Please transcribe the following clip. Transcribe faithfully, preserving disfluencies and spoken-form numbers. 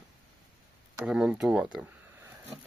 ремонтувати.